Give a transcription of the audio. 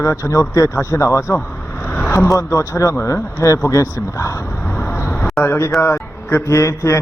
제가 저녁 때 다시 나와서 한 번 더 촬영을 해 보겠습니다. 여기가 그 비엔티엔.